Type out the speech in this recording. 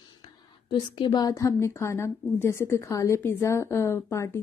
तो इसके बाद हमने खाना जैसे कि खा लिया, पिज़्ज़ा पार्टी।